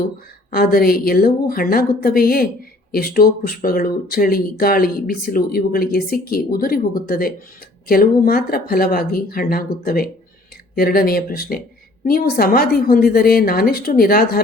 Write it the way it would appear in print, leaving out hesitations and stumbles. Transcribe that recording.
ಆದರೆ ಎಲ್ಲವೂ ಹಣ್ಣಾಗುತ್ತವೆಯೇ? ಎಷ್ಟೋ ಪುಷ್ಪಗಳು ಚಳಿ, ಗಾಳಿ, ಬಿಸಿಲು ಇವುಗಳಿಗೆ ಸಿಕ್ಕಿ ಉದುರಿ ಹೋಗುತ್ತದೆ. ಕೆಲವು ಮಾತ್ರ ಫಲವಾಗಿ ಹಣ್ಣಾಗುತ್ತವೆ. ಎರಡನೆಯ ಪ್ರಶ್ನೆ, ನೀವು ಸಮಾಧಿ ಹೊಂದಿದರೆ ನಾನೆಷ್ಟು ನಿರಾಧಾರ.